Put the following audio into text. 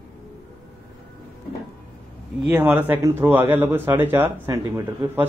ये हमारा second throw आ गया लगभग 4.5 सेंटीमीटर पे। फर्स्ट।